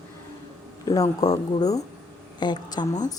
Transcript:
লঙ্কা গুঁড়ো 1 চামচ।